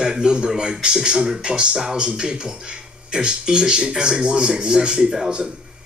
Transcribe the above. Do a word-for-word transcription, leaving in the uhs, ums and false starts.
That number, like six hundred plus thousand people. If each and every one of them sixty thousand.